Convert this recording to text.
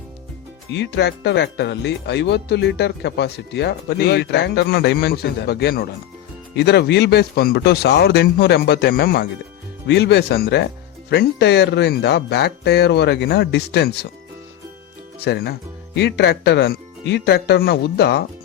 ಈ ಟ್ರ್ಯಾಕ್ಟರ್ ಅಲ್ಲಿ 50 ಲೀಟರ್ ಕೆಪಾಸಿಟಿಯ. ಬನ್ನಿ, ಈ ಟ್ರ್ಯಾಕ್ಟರ್ನ ಡೈಮೆನ್ಷನ್ಸ್ ಬಗ್ಗೆ ನೋಡೋಣ. ಇದರ ವೀಲ್ ಬೇಸ್ ಬಂದ್ಬಿಟ್ಟು 1880 mm ಆಗಿದೆ. ವೀಲ್ ಬೇಸ್ ಅಂದ್ರೆ ಫ್ರಂಟ್ ಟೈರ್ ಇಂದ ಬ್ಯಾಕ್ ಟೈರ್ ವರೆಗಿನ ಡಿಸ್ಟೆನ್ಸ್, ಸರಿನಾ? ಈ ಟ್ರ್ಯಾಕ್ಟರ್ನ ಉದ್ದ.